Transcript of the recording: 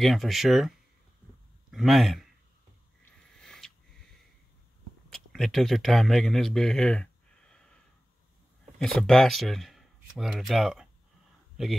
Again, for sure. Man, they took their time making this beer here. It's a bastard, without a doubt. Look at